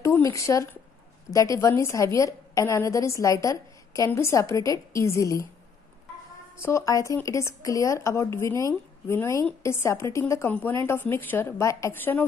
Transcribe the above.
Two mixture, that is one is heavier and another is lighter, can be separated easily. So I think it is clear about winnowing. Winnowing is separating the component of mixture by action of